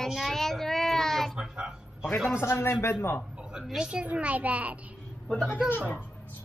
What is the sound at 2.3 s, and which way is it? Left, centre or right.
Speech, left.